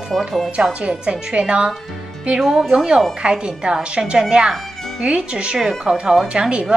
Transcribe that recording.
佛陀教诫正确呢？比如拥有开顶的圣正量，与只是口头讲理论。